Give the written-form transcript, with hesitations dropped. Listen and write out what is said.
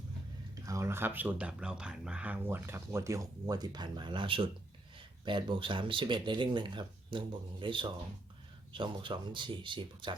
เอาละครับ สูตรดับเราผ่านมา 5 งวดครับ งวดที่ 6 งวดที่ผ่านมาล่าสุด8บวก3 11 ได้เลข1ครับ1บวก1ได้2 2บวก2เป็น4 4บวก3